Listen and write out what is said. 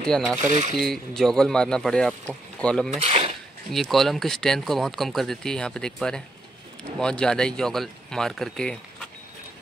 या ना करे कि जॉगल मारना पड़े आपको कॉलम में। ये कॉलम की स्ट्रेंथ को बहुत कम कर देती है। यहाँ पे देख पा रहे हैं बहुत ज़्यादा ही जॉगल मार करके।